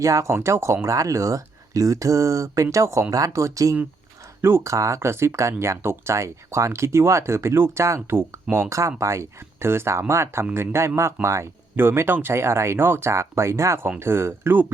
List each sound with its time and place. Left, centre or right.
0.0 s speech: right
0.3 s speech: right
4.4 s speech: right
4.7 s speech: right
4.9 s speech: right
11.8 s speech: right